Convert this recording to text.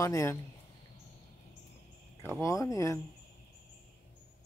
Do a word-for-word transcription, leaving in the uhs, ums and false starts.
On in. Come on in.